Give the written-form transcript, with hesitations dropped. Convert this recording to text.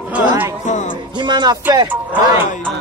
Rima na fé.